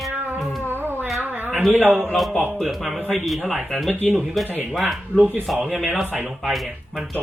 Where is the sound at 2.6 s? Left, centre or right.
Centre.